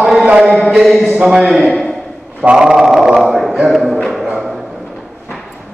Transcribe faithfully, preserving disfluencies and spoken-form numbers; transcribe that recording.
आफैलाई केही समय टाढाबाट हेर्नु र।